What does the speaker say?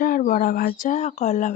আর বড়া ভাজা, করলা।